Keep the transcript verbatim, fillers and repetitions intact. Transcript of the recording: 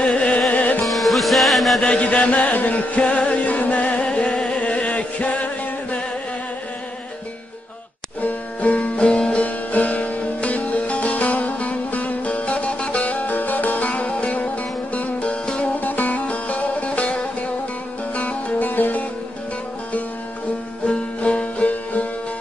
Bu sene de gidemedim köyüme, köyüme.